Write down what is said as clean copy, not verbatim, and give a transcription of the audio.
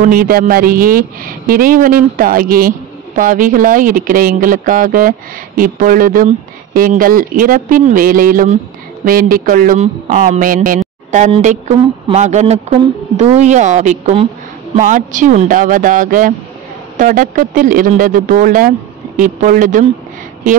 புனித மரியே, இறைவனின் தாயே, பாவிகளாயிருக்கிற எங்களுக்காக இப்பொழுதும் எங்கள் இறப்பின் வேளையிலும் வேண்டிக் கொள்ளும். ஆமேன். தந்தைக்கும் மகனுக்கும் தூய ஆவிக்கும் மாட்சி உண்டாவதாக. தொடக்கத்தில் இருந்தது போல இப்பொழுதும்.